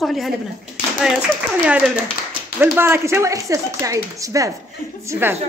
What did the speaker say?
عليها البنات، ايا صفقوا عليها البنات بالبركة. شنو إحساسك سعيد؟ شباب شباب.